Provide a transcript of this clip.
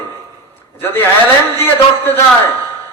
যদি এলেম দিয়ে ধরতে যায়।